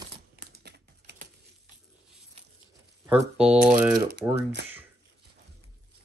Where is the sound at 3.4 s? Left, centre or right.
Centre.